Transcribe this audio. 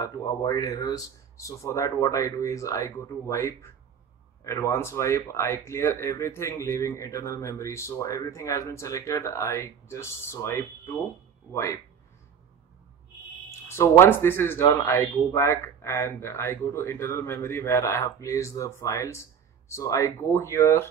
To avoid errors. So for that, what I do is I go to wipe, advanced wipe, I clear everything leaving internal memory. So everything has been selected, I just swipe to wipe. So once this is done, I go back and I go to internal memory where I have placed the files. So I go here.